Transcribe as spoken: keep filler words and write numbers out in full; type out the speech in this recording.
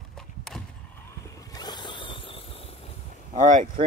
All right,